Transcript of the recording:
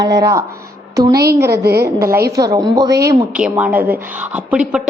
துணைங்கிறது இந்த லைஃப்பில் ரொம்பவே முக்கியமானது. அப்படிப்பட்ட.